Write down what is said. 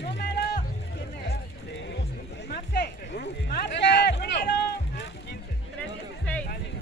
Número, ¿quién es? Marce. Marce, número 316.